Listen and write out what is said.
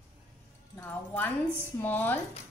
Now one small